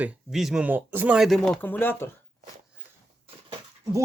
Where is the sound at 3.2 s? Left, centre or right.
Right.